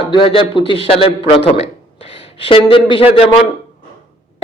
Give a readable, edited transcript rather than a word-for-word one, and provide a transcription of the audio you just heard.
2025 সালের প্রথমে। Shenzhen visa যেমন।